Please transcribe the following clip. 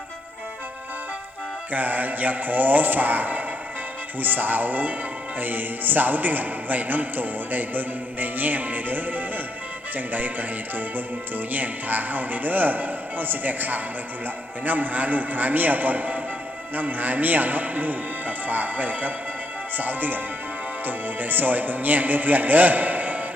ก็อยากขอฝาก ผู้สาวไอ้สาวเดือนไว้น้ำโตได้เบิ่งได้แย่งเลยเด้อจังใดก็ให้โตเบิ่งโตแย่งทาเฮาเลยเด้อเฮาสิได้ข้ามไปพุ่นละไปนำหาลูกหาเมียก่อน นำหาเมียเนาะลูกก็ฝากไว้กับ สาวเดือน โตได้ซอยเบิ่งแย่งเด้อเพื่อนเด้อ